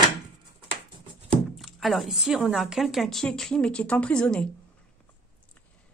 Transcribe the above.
Alors, ici, on a quelqu'un qui écrit, mais qui est emprisonné.